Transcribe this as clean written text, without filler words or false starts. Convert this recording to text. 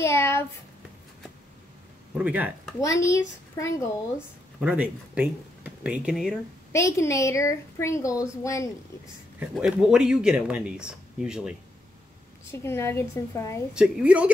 Have What do we got? Wendy's Pringles. What are they? Baconator? Baconator, Pringles, Wendy's. What do you get at Wendy's usually? Chicken nuggets and fries. You don't get